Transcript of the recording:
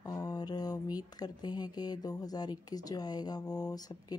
और उम्मीद करते हैं कि 2021 जो आएगा वो सबके।